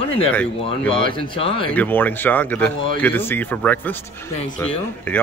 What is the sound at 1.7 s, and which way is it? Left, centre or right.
Speech, centre.